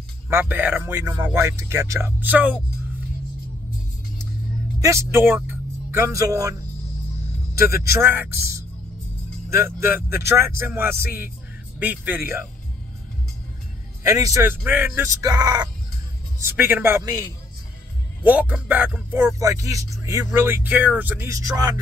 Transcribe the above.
My bad, I'm waiting on my wife to catch up. So, this dork comes on to the Trax, the Trax NYC beef video. And he says, man, this guy, speaking about me, walking back and forth like he really cares and he's trying to